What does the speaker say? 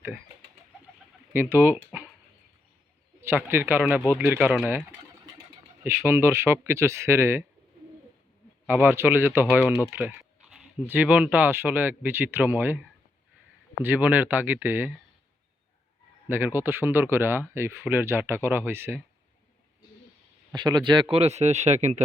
কিন্তু চাকরির কারণে, বদলির কারণে এই সুন্দর সব কিছু ছেড়ে আবার চলে যেতে হয় অন্যত্রে। জীবনটা আসলে এক বিচিত্রময়। জীবনের তাগিদে দেখেন কত সুন্দর করে এই ফুলের ঝাড়টা করা হয়েছে। আসলে যে করেছে সে কিন্তু।